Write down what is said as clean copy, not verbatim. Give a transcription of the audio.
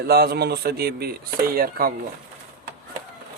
Lazım olursa diye bir seyyar kablo.